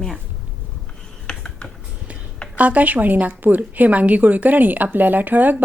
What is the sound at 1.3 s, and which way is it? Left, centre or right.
Computer keyboard, centre.